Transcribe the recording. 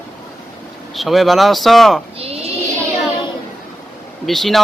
সবাই ভালো আছো? বেশি না।